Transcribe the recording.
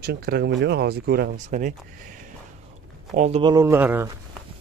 Uchun 40 million, hozir ko'ramiz qani. Oldi balonlari.